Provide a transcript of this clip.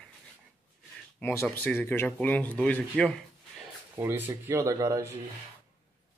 Vou mostrar pra vocês aqui, eu já colei uns dois aqui, ó. Colei esse aqui, ó, da garagem.